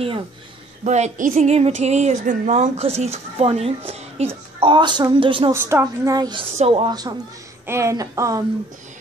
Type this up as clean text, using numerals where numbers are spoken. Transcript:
But Ethan Gamer TV has been long because he's funny. He's awesome. There's no stopping that. He's so awesome. And.